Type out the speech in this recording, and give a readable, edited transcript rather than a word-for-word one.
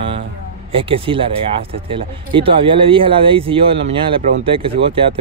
Es que sí la regaste, Estela. Y todavía le dije a la Daisy, yo en la mañana le pregunté que si vos ya te